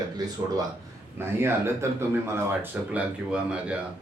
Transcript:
त्यातले सोडवा. नाही आलं तर तुम्ही मला व्हॉट्सअपला किंवा माझ्या.